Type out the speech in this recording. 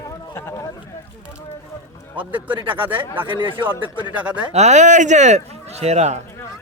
অর্ধেক করে টাকা দেয়, ডাকে নিয়ে এসে অর্ধেক করে টাকা দেয়। এই যে সেরা।